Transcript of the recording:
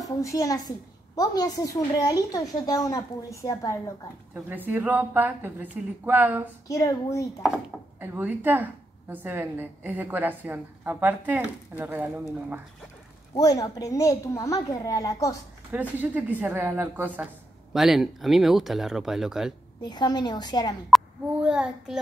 Funciona así. Vos me haces un regalito y yo te hago una publicidad para el local. Te ofrecí ropa, te ofrecí licuados. Quiero el budita. ¿El budita? No se vende, es decoración. Aparte, me lo regaló mi mamá. Bueno, aprendé de tu mamá que regala cosas. Pero si yo te quise regalar cosas. Valen, a mí me gusta la ropa del local. Déjame negociar a mí. Buda.